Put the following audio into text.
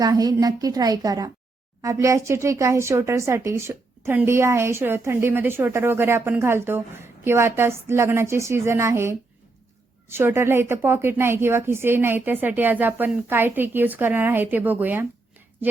आहे, नक्की ट्राय करा. आपली आजची ट्रिक आहे शोटरसाठी. थंडी आहे, थंडीमध्ये शोटर वगैरे आपण घालतो किंवा आता लग्नाचे सीझन आहे, शोटरला इथं पॉकेट नाही किंवा खिसेही नाही, त्यासाठी आज आपण काय ट्रिक यूज करणार आहे ते बघूया.